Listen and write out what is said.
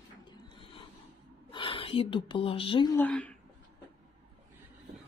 Еду положила.